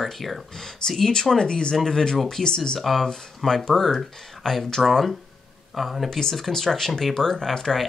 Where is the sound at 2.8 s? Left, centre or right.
Centre.